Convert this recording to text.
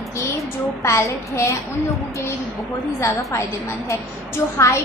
ये जो पैलेट है उन लोगों के लिए भी बहुत ही ज़्यादा फ़ायदेमंद है जो हाई।